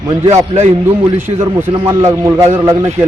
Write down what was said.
म्हणजे आपल्या हिंदू मुलीशी जर मुसलमान मुलगा जर लग्न केलं.